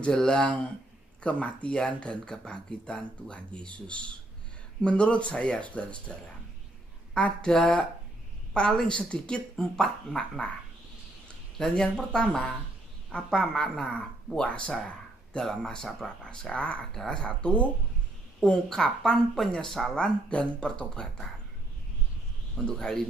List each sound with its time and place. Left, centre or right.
0.1 s speech: centre
1.2 s speech: left
7.2 s speech: left
7.5 s speech: centre
11.7 s speech: centre
16.5 s speech: left
16.9 s speech: centre
18.4 s speech: centre
22.7 s speech: centre